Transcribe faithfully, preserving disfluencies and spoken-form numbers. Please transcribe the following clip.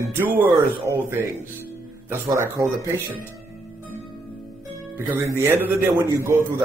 Endures all things. That's what I call the patient. Because in the end of the day, when you go through that